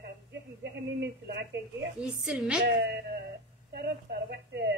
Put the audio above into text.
Mliḥ, mliḥ imi mi selleɣ akkagi. Yesselmek. Tettarraḍ tarwiḥt